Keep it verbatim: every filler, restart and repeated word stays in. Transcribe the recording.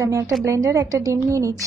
আমি একটা ব্লেন্ডারে একটা ডিম নিয়ে নিচ্ছি।